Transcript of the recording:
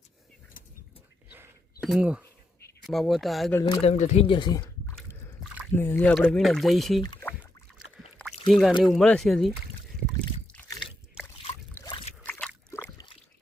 ઝીંગો બાબો તો આગળ વીણતા વીણતા થઈ ગયા છે ને હજી આપણે વીણા જ જઈએ છીએ. ઝીંગા ને એવું મળે છે હજી.